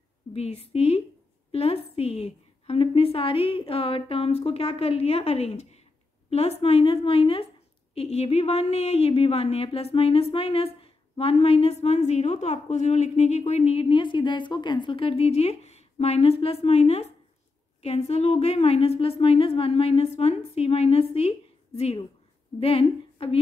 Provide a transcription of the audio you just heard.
BC plus CA। हमने अपनी सारी टर्म्स को क्या कर लिया, arrange. Plus minus minus, ये भी 1 है, ये भी 1 है, plus minus minus, 1 minus 1 0, तो आपको 0 लिखने की कोई नीड नहीं है, सीधा इसको कैंसिल कर दीजिए। Minus plus minus cancel हो गए, minus plus minus 1 minus 1, C minus C 0। Then अब ये।